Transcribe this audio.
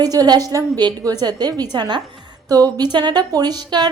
চলে আসলাম বেড গোছাতে, বিছানা। তো বিছানাটা পরিষ্কার।